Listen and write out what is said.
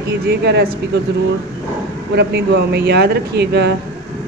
कीजिएगा रेसिपी को ज़रूर और अपनी दुआओं में याद रखिएगा।